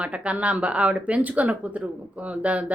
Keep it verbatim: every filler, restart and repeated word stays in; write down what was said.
కన్నాంబ ఆవిడ పెంచుకున్న కూతురు.